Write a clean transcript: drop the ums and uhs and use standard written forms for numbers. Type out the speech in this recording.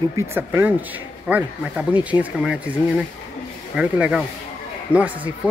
No Pizza Planet. Olha, mas tá bonitinha essa caminhonetezinha, né? Olha que legal. Nossa, se